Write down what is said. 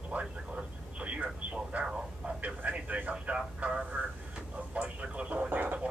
The bicyclist, so you have to slow down. If anything, a stop car, a bicyclist only do